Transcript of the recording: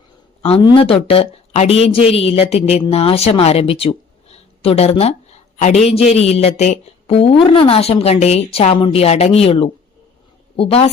അന്ന് തൊട്ട് അടിയഞ്ചേരി ഇല്ലത്തിന്റെ നാശം ആരംഭിച്ചു. തുടർന്ന് അടിയഞ്ചേരി ഇല്ലത്തെ പൂർണ്ണ നാശം കണ്ടേ ചാമുണ്ഡി അടങ്ങിയുള്ളൂ.